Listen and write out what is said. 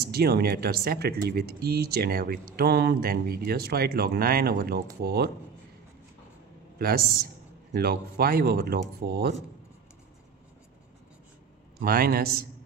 Denominator separately with each and every term. Then we just write log 9 over log 4 plus log 5 over log 4 minus.